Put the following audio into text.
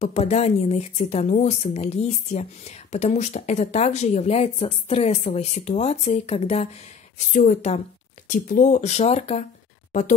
попадание на их цветоносы, на листья, потому что это также является стрессовой ситуацией, когда все это тепло, жарко, потом.